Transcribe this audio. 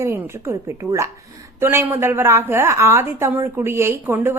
என்று குறிப்பிட்டுள்ளார். துணை முதல்வராக ஆதித்தமிழ் குடியை கொண்டு.